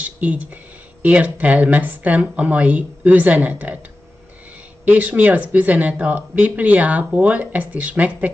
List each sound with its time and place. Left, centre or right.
0.0 s speech: centre
4.8 s speech: centre